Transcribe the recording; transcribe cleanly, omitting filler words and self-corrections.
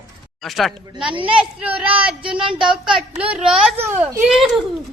Start. ನನ್ನ ಹೆಸರು ರಾಜು, ನನ್ ಡೌಕಟ್ಲು ರೋಜು.